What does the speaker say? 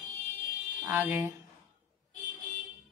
आ गए।